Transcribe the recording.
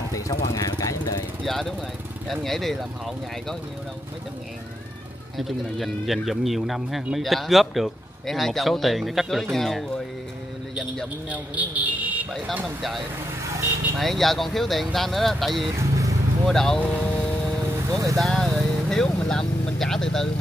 Tiền sống qua ngày là cả vấn đề. Dạ đúng rồi. Anh nghĩ đi làm hộ ngày có nhiêu đâu, mấy trăm ngàn. Nói chung là dành dụm nhiều năm ha mới tích góp được một số tiền để cất được căn nhà. Rồi dành dụm nhau cũng 7-8 năm trời. Mà hiện giờ còn thiếu tiền người ta nữa đó, tại vì mua đồ của người ta rồi thiếu mình làm mình trả từ từ.